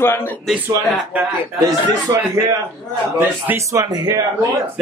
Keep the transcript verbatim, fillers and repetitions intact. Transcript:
One, this one, there's this one here, there's this one here.